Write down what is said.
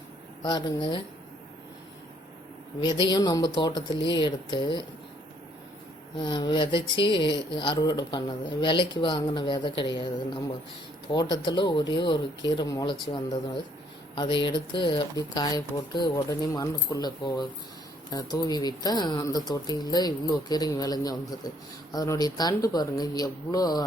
பாருங்க, விதையும் நம்ம தோட்டத்திலேயே எடுத்து விதைச்சி அறுவடை பண்ணது. விலைக்கு வாங்கின விதை கிடையாது. நம்ம தோட்டத்தில் ஒரே ஒரு கீரை முளைச்சி வந்தது. அதை எடுத்து அப்படியே காய போட்டு உடனே மண்ணுக்குள்ளே தூவி விட்டால் அந்த தொட்டியில் இவ்வளோ கீரைங்க விளைஞ்சு வந்தது. அதனுடைய தண்டு பாருங்கள் எவ்வளோ.